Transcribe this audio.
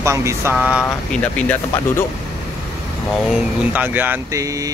Penumpang bisa pindah-pindah tempat duduk, mau gonta-ganti.